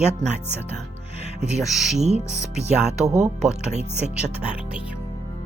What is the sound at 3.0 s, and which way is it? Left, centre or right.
Speech, right.